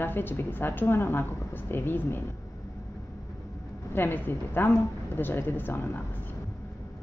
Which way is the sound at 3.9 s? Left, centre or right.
Left.